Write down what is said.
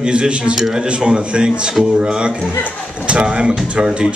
Musicians here, I just want to thank School Rock and Ty, my guitar teacher.